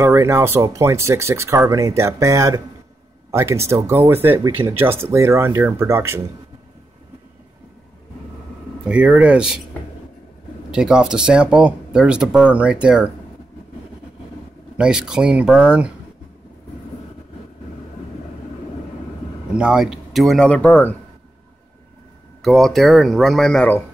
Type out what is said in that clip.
Right now, so a 0.66 carbon ain't that bad. I can still go with it. We can adjust it later on during production. So here it is. Take off the sample. There's the burn right there. Nice clean burn. And now I do another burn. Go out there and run my metal.